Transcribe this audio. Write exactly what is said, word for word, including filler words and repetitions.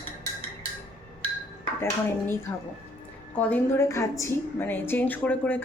এটা এখন এমনিই খাবো। কদিন ধরে খাচ্ছি, মানে চেঞ্জ করে করে।